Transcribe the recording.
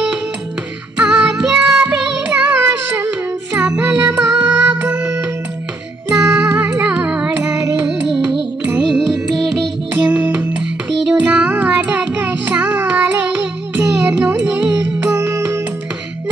ആദ്യാഭിലാഷം സഫലമാകും, നാലാളറിയെ കൈപിടിക്കും, തിരുനാടകശാലയിൽ ചേർന്നു നിൽക്കും.